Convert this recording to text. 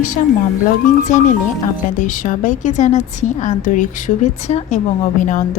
মম blogging চ্যানেলে আপনাদের সবাইকে জানাচ্ছি আন্তরিক শুভেচ্ছা এবং অভিনন্দন।